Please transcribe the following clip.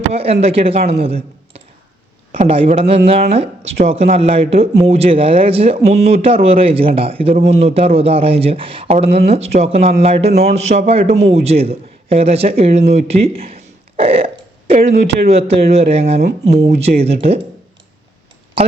ഇപ്പോൾ എന്തൊക്കെയാണ് കാണുന്നത് കണ്ട? ഇവിടെ നിന്നാണ് സ്റ്റോക്ക് നല്ലതായിട്ട് മൂവ് ചെയ്തത്. അതായത് 360 റേഞ്ച് കണ്ട, ഇതൊരു 360 ആ റേഞ്ച്. അവിടെ നിന്ന് സ്റ്റോക്ക് നന്നായിട്ട് നോൺ സ്റ്റോപ്പായിട്ട് മൂവ് ചെയ്തു. ഏകദേശം 777 വരെ എങ്ങാനും മൂവ് ചെയ്തിട്ട്.